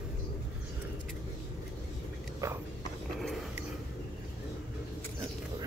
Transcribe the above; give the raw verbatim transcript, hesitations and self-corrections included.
Oh.